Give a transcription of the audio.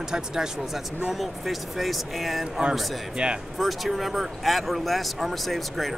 Types of dice rolls. That's normal, face-to-face, and armor save. Yeah. First two, remember, at or less, armor save's greater.